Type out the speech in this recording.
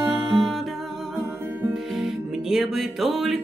Мне бы только.